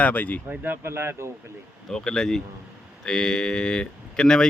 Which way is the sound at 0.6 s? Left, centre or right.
Right.